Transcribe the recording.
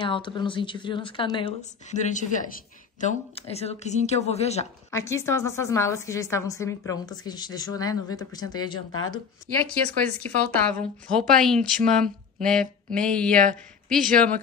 Alta pra não sentir frio nas canelas durante a viagem. Então, esse é o lookzinho que eu vou viajar. Aqui estão as nossas malas que já estavam semi-prontas, que a gente deixou, né, 90% aí adiantado. E aqui as coisas que faltavam. Roupa íntima, né, meia, pijama.